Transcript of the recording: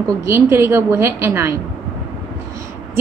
को गेन करेगा वो है एनायन।